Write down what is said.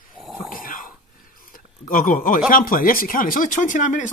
Fucking hell. Oh, go on. Oh, it can play. Yes, it can. It's only 29 minutes.